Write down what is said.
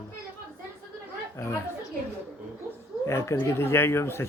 Evet. Herkes gideceği yönü seçiyor.